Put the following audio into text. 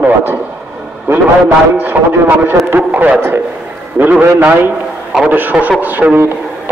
আছে। মিলু ভাই নাই, শ্রমজীবী মানুষের দুঃখ আছে। মিলু ভাই নাই, আমাদের শোষক শ্রেণীর।